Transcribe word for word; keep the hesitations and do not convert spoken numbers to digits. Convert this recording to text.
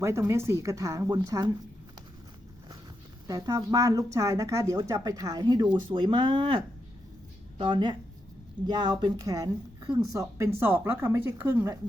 ไว้ตรงนี้สี่กระถางบนชั้น แต่ถ้าบ้านลูกชายนะคะ เดี๋ยวจะไปถ่ายให้ดูสวยมาก ตอนเนี้ย ยาวเป็นแขนครึ่งศอกเป็นศอกแล้วค่ะไม่ใช่ครึ่งแล้ว